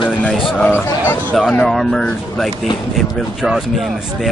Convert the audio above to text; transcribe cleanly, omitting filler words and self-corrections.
Really nice. The Under Armour, it really draws me in. They